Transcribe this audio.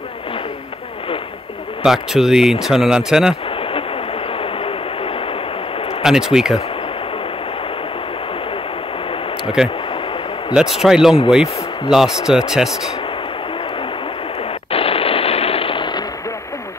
Back to the internal antenna, and it's weaker. Okay, let's try long wave, last test.